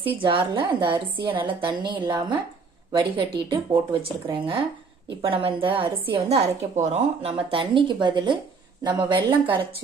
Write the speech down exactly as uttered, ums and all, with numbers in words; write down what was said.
ஜாரில் அந்த அரிசியை நல்லா தண்ணி இல்லாமல் வடிகட்டிட்டு போட்டு வச்சிருக்கிறேங்க. இப்போ நம்ம இந்த அரிசியை வந்து அரைக்க போகிறோம். நம்ம தண்ணிக்கு பதில் நம்ம வெல்லம் கரைச்சி.